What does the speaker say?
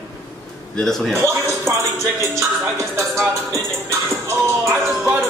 Yeah, this one here. He was probably drinking juice. I guess that's how the minute made. Oh, I just bought a